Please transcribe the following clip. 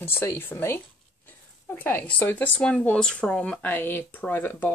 See for me. Okay, so this one was from a private buy.